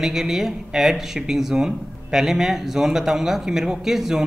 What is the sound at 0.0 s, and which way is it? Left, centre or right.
Speech, centre.